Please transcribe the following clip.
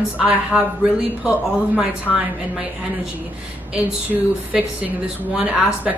I have really put all of my time and my energy into fixing this one aspect.